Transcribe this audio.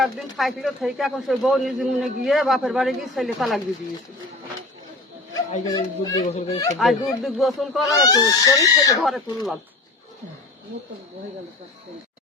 একদিন থাকলো, থেকে এখন সেই বউ নিজে মনে গিয়ে বাপের বাড়ি গিয়ে ছেলে তালাক দিয়ে দিয়েছে। আর দুধ দিয়ে গোসল করা করে ছেলে ঘরে তুললাম।